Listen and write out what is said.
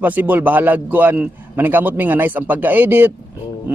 Possible bahalag kuan maningkamot mi nga nice ang pagka-edit.